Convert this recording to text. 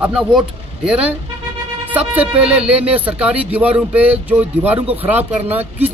अपना वोट दे रहे हैं। सबसे पहले लेह में सरकारी दीवारों पे जो दीवारों को ख़राब करना किस